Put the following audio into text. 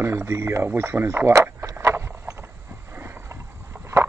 Which one is what.